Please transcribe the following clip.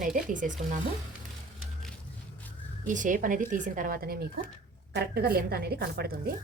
అయితే తీసేసుకుందాము. ఈ షేప్ అనేది తీసిన తర్వాతనే మీకు కరెక్ట్గా లెంత్ అనేది కనపడుతుంది.